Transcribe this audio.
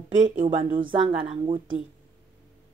Mpe ebanda ozanga nango te.